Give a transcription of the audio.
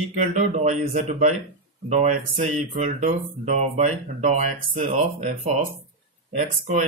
Equal to dou z by dou x equal to dou by dou x of f of x.